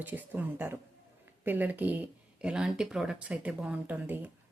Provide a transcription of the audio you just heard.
ఆలోచిస్తూ ఉంటారు. పిల్లలకి ఎలాంటి ప్రోడక్ట్స్ అయితే బాగుంటుంది.